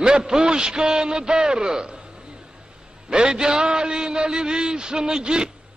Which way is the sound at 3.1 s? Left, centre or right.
Right.